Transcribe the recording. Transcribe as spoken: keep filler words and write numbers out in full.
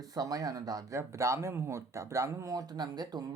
ಸಮಯ ಅನ್ನೋದಾದರೆ ಬ್ರಾಹ್ಮಿ ಮುಹೂರ್ತ. ಬ್ರಾಹ್ಮಿ ಮುಹೂರ್ತ ನಮಗೆ ತುಂಬ.